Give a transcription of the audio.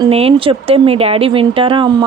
నేను చెప్తే మీ డాడీ వింటారా అమ్మా?